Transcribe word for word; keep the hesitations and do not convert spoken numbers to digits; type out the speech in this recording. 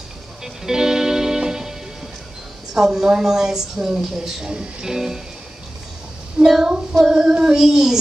It's called Normalized Communication. No worries.